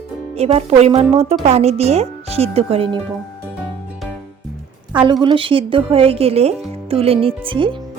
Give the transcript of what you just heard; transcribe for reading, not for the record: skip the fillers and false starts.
এবার পরিমাণ মতো পানি দিয়ে সিদ্ধ করে নেব। আলুগুলো সিদ্ধ হয়ে গেলে তুলে নিচ্ছি।